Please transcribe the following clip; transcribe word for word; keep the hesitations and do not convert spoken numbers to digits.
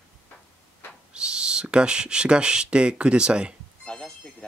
探し、探してください。